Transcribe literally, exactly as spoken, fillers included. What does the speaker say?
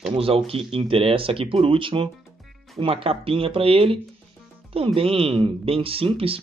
Vamos ao que interessa aqui por último, uma capinha para ele, também bem simples.